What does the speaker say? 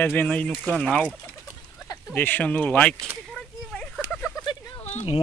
Inscrevendo aí no canal, deixando o like.